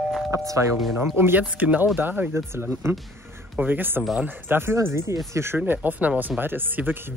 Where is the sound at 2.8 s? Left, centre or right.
Right.